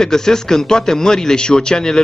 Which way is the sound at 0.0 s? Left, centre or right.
Centre.